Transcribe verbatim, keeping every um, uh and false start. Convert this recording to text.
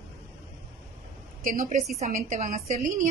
Que no precisamente van a ser líneas.